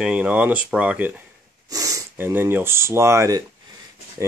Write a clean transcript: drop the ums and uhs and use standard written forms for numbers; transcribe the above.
Chain on the sprocket, and then you'll slide it.